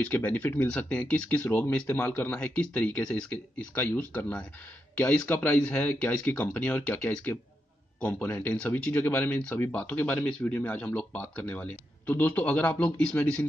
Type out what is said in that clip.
इसके बेनिफिट मिल सकते हैं, किस किस रोग में इस्तेमाल करना है, किस तरीके से इसका यूज़ करना है, क्या इसका प्राइस है, क्या इसकी कंपनी है और क्या क्या इसके कंपोनेंट है, इन सभी चीज़ों के बारे में, इन सभी बातों के बारे में इस वीडियो में आज हम लोग बात करने वाले हैं। तो दोस्तों अगर आप लोग इस मेडिसिन